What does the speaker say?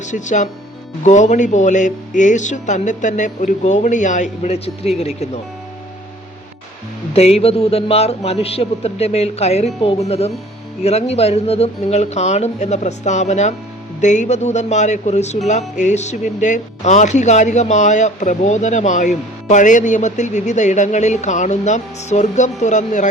ദർശിച്ച ഗോവണി പോലെ യേശു തന്നെ തന്നെ ഒരു ഗോവണിയായി ഇവിടെ ചിത്രീകരിക്കുന്നു. ദൈവദൂതന്മാർ മനുഷ്യപുത്രന്റെ മേൽ കയറിപ്പോകുന്നതും ഇറങ്ങി വരുന്നതും നിങ്ങൾ കാണും എന്ന പ്രസ്താവന ദൈവദൂതന്മാരെ കുറിച്ചുള്ള യേശുവിന്റെ ആധികാരികമായ പ്രബോധനമായും പഴയ നിയമത്തിൽ വിവിധ ഇടങ്ങളിൽ കാണുന്ന സ്വർഗം തുറന്നിറ.